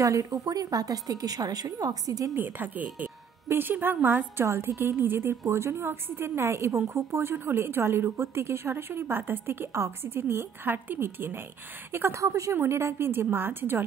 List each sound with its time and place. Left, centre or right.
0.0 s a woman's voice: right
2.3 s a woman's voice: right
4.5 s a woman's voice: right
12.2 s a woman's voice: right